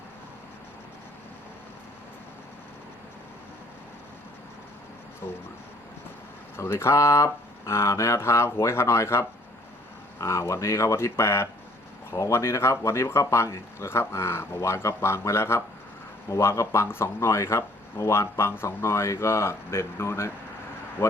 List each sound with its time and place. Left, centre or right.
5.2 s speech: left
6.6 s speech: left